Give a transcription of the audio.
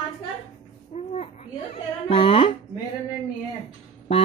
मेरा नेट नहीं है।